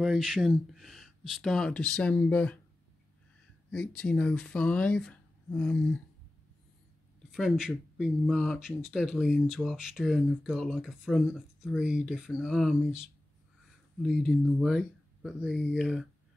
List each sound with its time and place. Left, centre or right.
0.0 s speech: centre
3.7 s speech: centre
7.2 s speech: centre
14.0 s speech: centre